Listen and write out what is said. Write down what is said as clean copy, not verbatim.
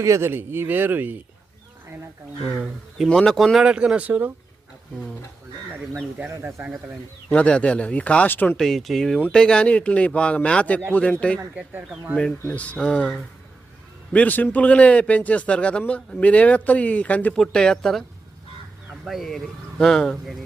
గేదెలు ఈ వేరు. ఈ మొన్న కొన్నాడట్టుగా నరసింహరావు. మరి మనకి తెలవదు సంగతులని. అదే అదే అదే ఈ కాస్ట్ ఉంటాయి, ఇవి ఉంటాయి కానీ వీటిని బాగా మేత ఎక్కువ తింటాయి. మనకి ఎట్టారు. మెయింటెనెన్స్. మీరు సింపుల్గానే పెంచేస్తారు కదమ్మా. మీరు ఏమేస్తారు? ఈ కంది పుట్ట వేస్తారా? అబ్బాయి ఏరి.